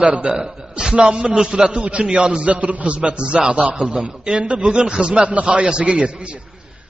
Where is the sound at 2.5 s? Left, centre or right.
Right.